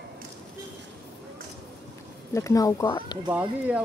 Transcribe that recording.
Lucknow Ghat.